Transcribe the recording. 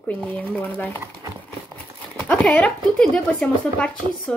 Quindi buono, dai. Ok, ora tutti e due possiamo stopparci.